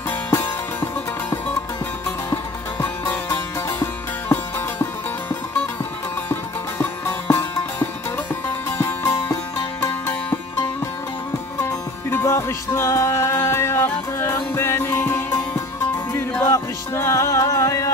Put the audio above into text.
Bir bakışta yaktın beni, bir bakışta.